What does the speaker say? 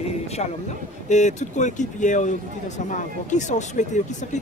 Shalom nan, e tout koyekipyè w yo ki te ansanm avè w, kisa w swete yo,